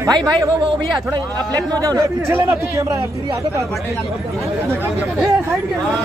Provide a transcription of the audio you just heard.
भाई भाई वो भैया थोड़ा आप लेफ्ट में हो जाओ ना। पीछे लेना तू कैमरा यार, तेरी आदत है। साइड के।